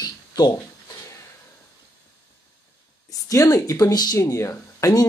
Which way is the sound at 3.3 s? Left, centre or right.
Left.